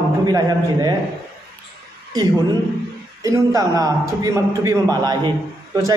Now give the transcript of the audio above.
Thupi lai hiam cih leh i hun, i nuntakna thupi mahmah lai hi. Tua ciang.